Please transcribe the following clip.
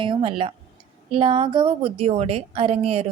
ലാഘവബുദ്ധിയോടെ അരങ്ങേറുന്നു.